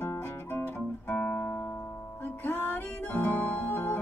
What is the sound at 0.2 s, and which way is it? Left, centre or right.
Music, left.